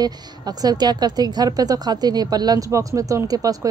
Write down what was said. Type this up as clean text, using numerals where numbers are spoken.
अक्सर क्या करते हैं, घर पे तो खाते नहीं, पर लंच बॉक्स में तो उनके पास कोई।